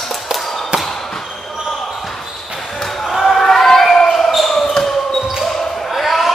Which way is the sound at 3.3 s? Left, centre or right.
Centre.